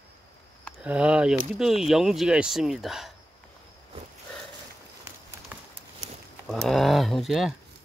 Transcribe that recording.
아, 여기도 영지가 있습니다. 와, 영지가.